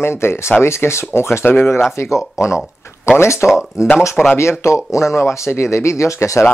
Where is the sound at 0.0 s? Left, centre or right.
Left.